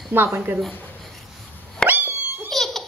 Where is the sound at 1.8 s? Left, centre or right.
Right.